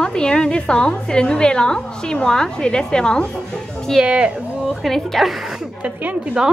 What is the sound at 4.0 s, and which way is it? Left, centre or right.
Speech, centre.